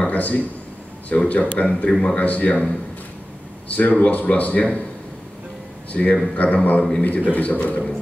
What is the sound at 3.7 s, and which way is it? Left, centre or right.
Speech, left.